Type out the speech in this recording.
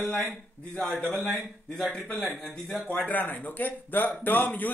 Nine, these are 99, these are 999, and these are quadra nine. Okay, the term used.